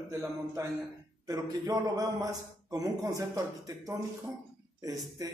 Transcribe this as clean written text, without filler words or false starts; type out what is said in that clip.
De la montaña, pero que yo lo veo más como un concepto arquitectónico.